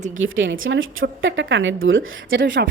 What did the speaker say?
Gift এনেছি, মানে ছোট্ট একটা কানের দুল, যেটা সব।